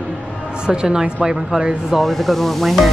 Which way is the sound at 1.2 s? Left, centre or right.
Centre.